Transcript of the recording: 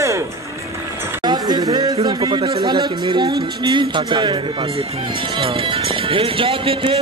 फिर उनको पता चलेगा कि मेरी ऊंच नीच में ताकत मेरे पास। हाँ। हिल जाते थे।